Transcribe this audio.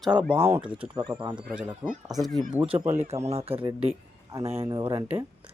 చాలా బాగుంటుంది చుట్టుపక్కల ప్రాంత ప్రజలకు. అసలు ఈ బూచేపల్లి కమలాకర్ రెడ్డి అని ఆయన ఎవరంటే,